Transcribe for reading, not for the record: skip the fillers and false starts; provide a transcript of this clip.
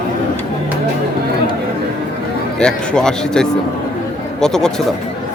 180 চাইছেন। কত করছে দাম?